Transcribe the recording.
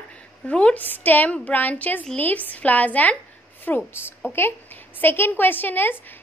Roots, stem, branches, leaves, flowers and fruits. Okay. Second question is,